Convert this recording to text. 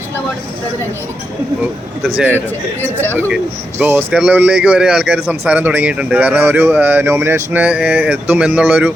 Award പൃഥ്വിരാജിന് തന്നെയായിരിക്കും. ഓ, തീർച്ചയായിട്ടും. തീർച്ചയായും. ഓക്കെ, ഇപ്പോൾ ഓസ്കാർ ലെവലിലേക്ക് വരെ ആൾക്കാർ സംസാരം തുടങ്ങിയിട്ടുണ്ട്. കാരണം ഒരു നോമിനേഷന് എത്തും എന്നുള്ളൊരു.